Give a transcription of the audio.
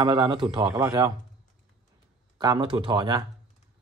Camera nó thụt thò các bác thấy không? Cam nó thụt thò nhá.